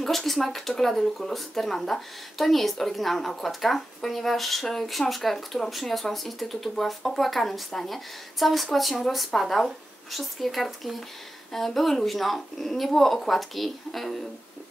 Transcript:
Gorzki smak czekolady Lucullus Termanda to nie jest oryginalna okładka, ponieważ książka, którą przyniosłam z Instytutu, była w opłakanym stanie. Cały skład się rozpadał, wszystkie kartki były luźno, nie było okładki.